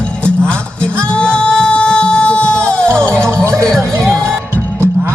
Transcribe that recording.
หากินเลี้ยง ลูกน้องของเด็กที่นี่